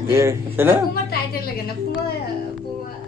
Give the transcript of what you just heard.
তাই না? Puma title লাগে না, পুমা পুমা।